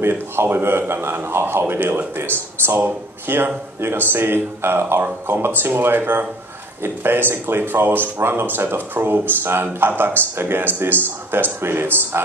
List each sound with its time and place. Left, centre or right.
0.0 s speech: right